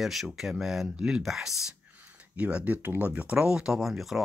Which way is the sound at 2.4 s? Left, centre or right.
Right.